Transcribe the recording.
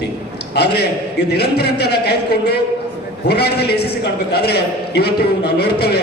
ಆದ್ರೆ ಇದು ನಿರಂತರತೆಯನ್ನ ಕಾಯ್ದುಕೊಂಡು ಹೋರಾಟದಲ್ಲಿ ಯಶಸ್ವಿ ಕಾಣಬೇಕಾದ್ರೆ ಇವತ್ತು ನಾವು ನೋಡ್ತೇವೆ.